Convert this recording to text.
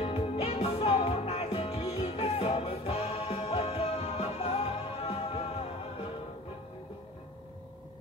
It's so nice and easy. Summertime. When you're